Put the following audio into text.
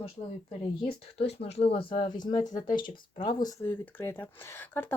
Можливий переїзд, хтось, можливо, візьметься за те, щоб справу свою відкрити. Карта.